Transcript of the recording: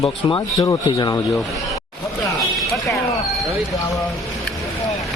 બોક્સમાં જરૂરથી જણાવજો.